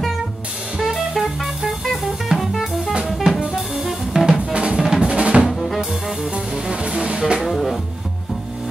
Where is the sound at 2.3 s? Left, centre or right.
Centre.